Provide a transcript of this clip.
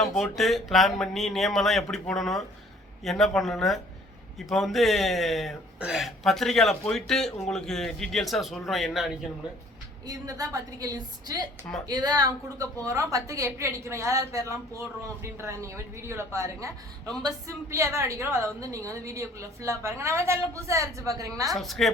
போட்டு பிளான் பண்ணி நேமெல்லாம் எப்படி போடணும், என்ன பண்ணணும், இப்போ வந்து பத்திரிக்கையில் போயிட்டு உங்களுக்கு டீட்டெயில்ஸாக சொல்கிறோம் என்ன அடிக்கணும்னு. இந்த தான் பத்திரிக்கை லிஸ்ட். ஆமா. இதான் நாங்க கொடுக்க போறோம். பத்திரிக்கை எப்படி அடிக்கிறோம், யார் யார் பேர்லாம் போடுறோம் அப்படின்றத நீங்க வந்து வீடியோல பாருங்க. ரொம்ப சிம்பிளியா தான் அடிக்கிறோம். அதை வந்து நீங்க வந்து வீடியோக்குள்ள ஃபுல்லா பாருங்க. நம்ம சேனல் புதுசா அடிச்சு பாக்குறீங்கன்னா சப்ஸ்கிரைப்.